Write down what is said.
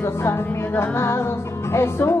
Los almidonados es un